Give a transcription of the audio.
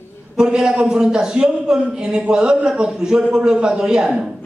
Porque la confrontación en Ecuador la construyó el pueblo ecuatoriano.